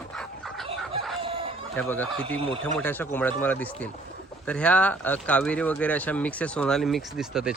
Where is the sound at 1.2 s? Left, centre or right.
Centre.